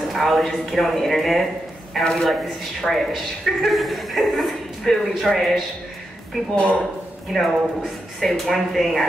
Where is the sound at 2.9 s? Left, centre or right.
Centre.